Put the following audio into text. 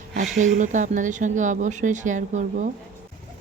আর সেগুলো তো আপনাদের সঙ্গে অবশ্যই শেয়ার করব।